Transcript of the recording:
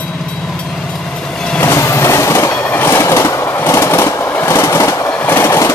(no speech)